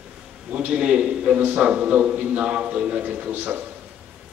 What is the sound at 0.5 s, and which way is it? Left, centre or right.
A man's voice, right.